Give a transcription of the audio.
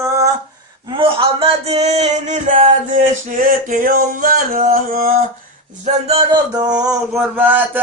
Muhammed'in ile düştük yollara. Zindan oldu gurbet.